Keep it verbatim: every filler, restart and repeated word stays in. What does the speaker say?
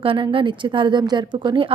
ఘనంగా నిశ్చితార్థం జరుపుకొని.